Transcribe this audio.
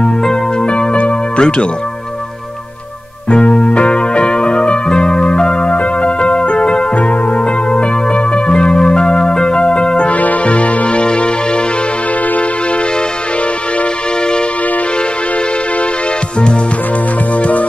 Brutal.